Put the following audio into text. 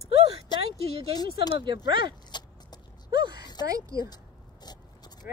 Whew, thank you. You gave me some of your breath. Whew, thank you.